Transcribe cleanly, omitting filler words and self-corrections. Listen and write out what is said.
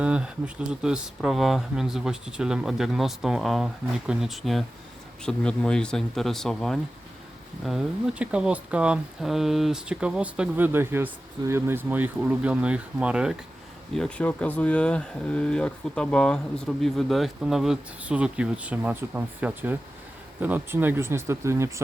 Myślę, że to jest sprawa między właścicielem a diagnostą, a niekoniecznie przedmiot moich zainteresowań. No ciekawostka, z ciekawostek wydech jest jednej z moich ulubionych marek i jak się okazuje, jak Futaba zrobi wydech, to nawet w Suzuki wytrzyma, czy tam w Fiacie. Ten odcinek już niestety nie